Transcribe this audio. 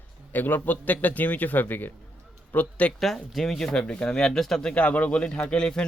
এগুলোর প্রত্যেকটা জিমিচু ফ্যাব্রিকের, প্রত্যেকটা জিমিচু ফ্যাব্রিকের। আমি অ্যাড্রেসটা আপনাকে আবারও বলি, ঢাকা এলিফ্যান্ট।